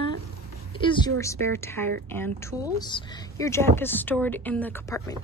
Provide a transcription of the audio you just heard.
That is your spare tire and tools. Your jack is stored in the compartment.